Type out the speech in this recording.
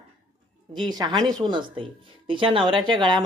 जी शहाणी सून असते तिच्या नवऱ्याच्या गळ्यामध्ये.